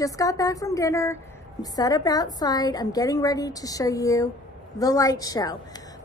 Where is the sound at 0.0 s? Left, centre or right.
Centre.